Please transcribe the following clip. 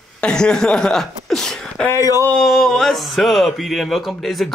Hey yo, what's up iedereen, welkom bij deze.